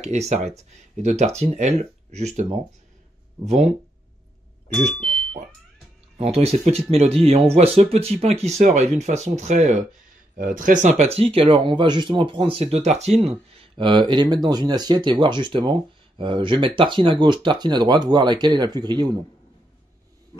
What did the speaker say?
Et s'arrête. Les deux tartines, elles, justement, vont juste... Voilà. On entend cette petite mélodie et on voit ce petit pain qui sort et d'une façon très, très sympathique. Alors on va justement prendre ces deux tartines et les mettre dans une assiette et voir justement, je vais mettre tartine à gauche, tartine à droite, voir laquelle est la plus grillée ou non.